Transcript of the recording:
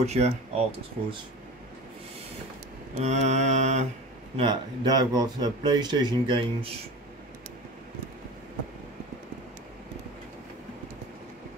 Altijd goed. Nou, daar heb ik wat PlayStation games.